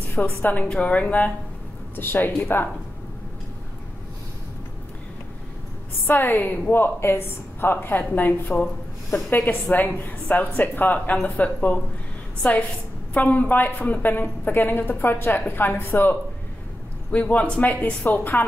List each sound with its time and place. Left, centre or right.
0.2 s a woman's voice: centre
0.7 s speech: centre
2.0 s a woman's voice: left
6.0 s a woman's voice: left
17.1 s speech: left